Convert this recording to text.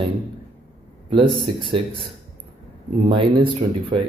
9 plus 6x minus 25.